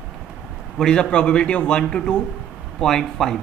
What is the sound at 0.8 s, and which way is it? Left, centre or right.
A man's voice, centre.